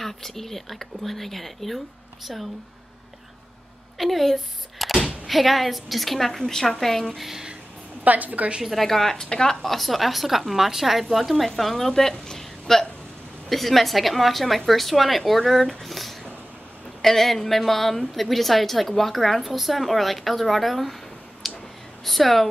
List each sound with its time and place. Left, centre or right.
0.0 s speech: centre
4.0 s a woman's voice: centre
8.0 s a woman's voice: right
8.7 s speech: centre
9.3 s a woman's voice: left
9.6 s a woman's voice: centre
11.1 s a woman's voice: centre
11.9 s a woman's voice: centre
21.4 s clicking: centre
22.0 s a woman's voice: centre